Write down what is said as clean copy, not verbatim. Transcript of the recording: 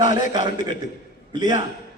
Current கட்டு இல்லையா?